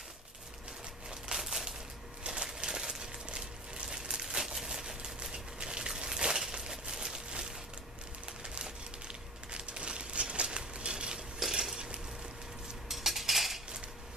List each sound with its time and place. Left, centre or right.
1.3 s a sound: centre
11.7 s stir: centre
12.8 s cutlery: centre